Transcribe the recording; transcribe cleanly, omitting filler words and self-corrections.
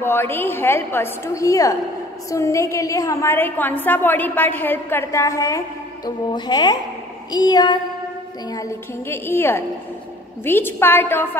Body help us to hear? सुनने के लिए हमारे कौन सा body part help करता है? तो वो है ईयर। तो यहाँ लिखेंगे ear. Which part of